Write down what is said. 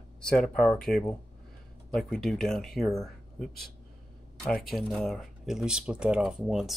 SATA power cable like we do down here. Oops. I can at least split that off once.